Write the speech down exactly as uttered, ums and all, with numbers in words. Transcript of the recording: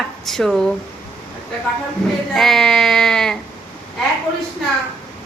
ডাকছো? একটা কাঁঠাল খেয়ে যা। হ্যাঁ। এক করিস না।